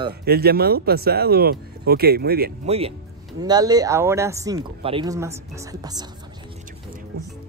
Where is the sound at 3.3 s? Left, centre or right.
Centre.